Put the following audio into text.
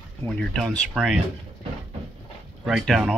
When you're done spraying, write down